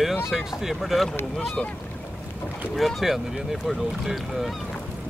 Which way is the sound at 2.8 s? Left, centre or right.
Centre.